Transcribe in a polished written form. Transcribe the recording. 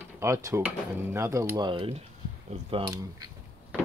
I took another load of